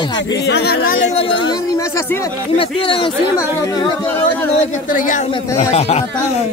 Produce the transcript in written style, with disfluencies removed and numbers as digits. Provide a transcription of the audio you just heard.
Agarrarle, iba yo y Henry me hace así y me tira encima. Y aquí me quedo yo lo veo que estrellado, me tengo aquí con la tabla.